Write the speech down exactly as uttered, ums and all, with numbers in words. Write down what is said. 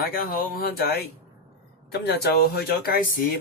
大家好，我康仔，今日就去咗街市。